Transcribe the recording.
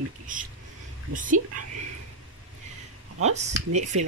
بصي خلاص نقفل.